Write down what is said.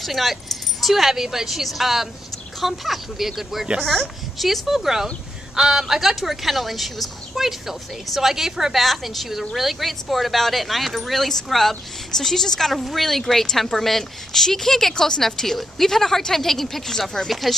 Actually not too heavy, but she's compact would be a good word for her. She is full grown. I got to her kennel and she was quite filthy. So I gave her a bath and she was a really great sport about it, and I had to really scrub. So she's just got a really great temperament. She can't get close enough to you. We've had a hard time taking pictures of her because